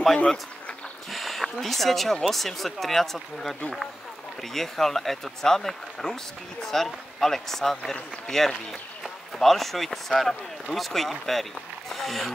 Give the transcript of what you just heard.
Mein Gott. В 1813 году приехал на этот замок русский царь Александр I, большой царь Русской империи.